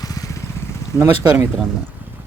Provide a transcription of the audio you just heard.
नमस्कार मित्रांनो.